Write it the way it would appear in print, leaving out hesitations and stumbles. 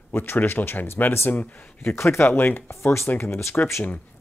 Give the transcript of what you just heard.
with traditional Chinese medicine. You could click that link, first link in the description.